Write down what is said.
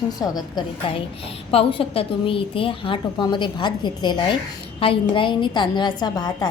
स्वागत करीत आहे. पाहू शकता तुम्ही, इथे हा टोपामध्ये भात घेतलेला आहे. हा इंद्रायणी तांदळाचा भात आहे.